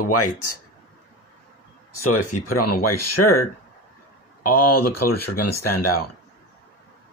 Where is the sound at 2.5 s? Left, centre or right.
Left.